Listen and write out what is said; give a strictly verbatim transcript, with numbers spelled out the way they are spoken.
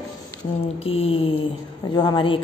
कि जो हमारी।